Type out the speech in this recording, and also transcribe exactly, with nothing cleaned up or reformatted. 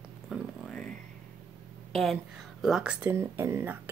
One more. And Lockstin and Gnoggin.